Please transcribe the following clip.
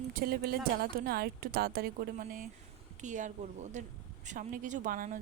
ছেলেপেলের জ্বালাতনে আর একটু তাড়াতাড়ি করে মানে কী আর করবো, ওদের সামনে কিছু বানানো।